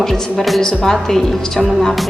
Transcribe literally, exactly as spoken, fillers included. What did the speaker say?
Можуть себе реалізувати і в цьому напрямку.